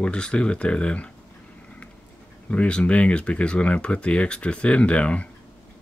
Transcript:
We'll just leave it there then. The reason being is because when I put the extra thin down,